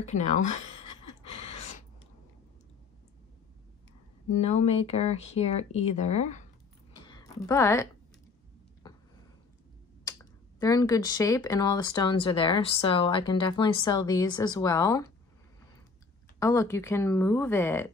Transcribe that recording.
Canal. No maker here either, but they're in good shape and all the stones are there, so I can definitely sell these as well. Oh, look, you can move it.